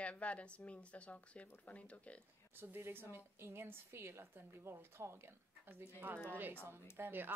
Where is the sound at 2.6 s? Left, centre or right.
Right.